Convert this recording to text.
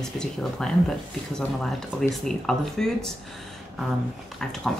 This particular plan, but because I'm allowed to obviously eat other foods, I have to compromise.